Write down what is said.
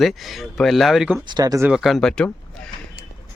അപ്പോൾ എല്ലാവർക്കും സ്റ്റാറ്റസ് വെക്കാൻ പറ്റും.